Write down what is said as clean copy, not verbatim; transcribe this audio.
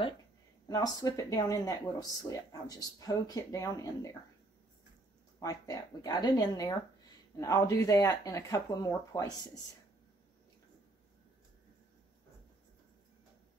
And I'll slip it down in that little slit. I'll just poke it down in there like that. We got it in there, and I'll do that in a couple of more places.